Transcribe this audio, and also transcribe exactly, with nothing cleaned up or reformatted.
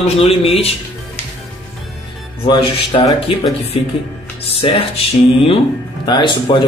No limite. Vou ajustar aqui para que fique certinho, tá? Isso pode